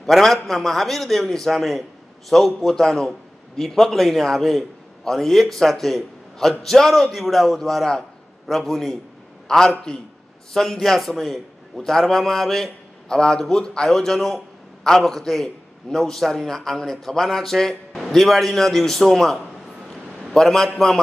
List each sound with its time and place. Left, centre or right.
0.0 s a man's voice: centre